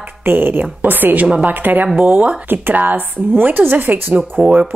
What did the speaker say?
Bactéria, ou seja, uma bactéria boa que traz muitos efeitos no corpo.